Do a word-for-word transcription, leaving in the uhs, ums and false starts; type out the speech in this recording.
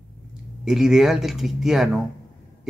El ideal del cristiano.